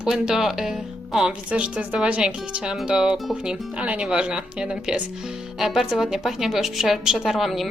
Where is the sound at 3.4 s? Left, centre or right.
Right.